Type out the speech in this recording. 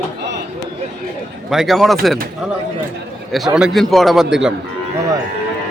ভাই, কেমন আছেন? এসে অনেকদিন পর আবার দেখলাম।